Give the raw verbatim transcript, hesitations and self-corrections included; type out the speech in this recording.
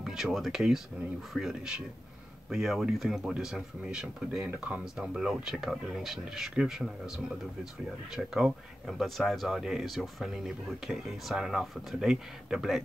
Beat your other case, and then you free of this shit. But yeah, what do you think about this information? Put that in the comments down below. Check out the links in the description. I got some other vids for y'all to check out. And besides all that, is your friendly neighborhood K A signing off for today. The Black.